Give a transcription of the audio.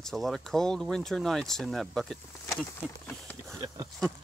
It's a lot of cold winter nights in that bucket. Yeah.